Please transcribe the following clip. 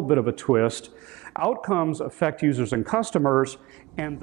Bit of a twist. Outcomes affect users and customers, and